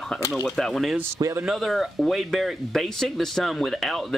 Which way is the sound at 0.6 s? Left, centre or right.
Centre.